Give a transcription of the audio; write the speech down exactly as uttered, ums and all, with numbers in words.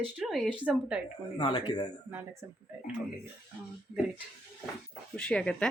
ಎಷ್ಟು ಎಷ್ಟು ಸಂಪುಟ ಇಟ್ಕೊಂಡಿದ್ದೀರಾ? ನಾಲ್ಕಿದೆ. ನಾಲ್ಕು ಸಂಪುಟ ಇಟ್ಕೊಂಡಿದ್ದೀರಾ. ಗ್ರೇಟ್, ಖುಷಿ ಆಗುತ್ತೆ.